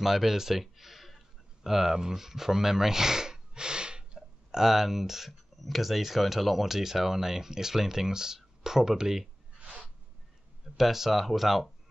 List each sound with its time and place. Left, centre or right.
0.0 s speech: centre
9.6 s a sound: right
10.8 s speech: centre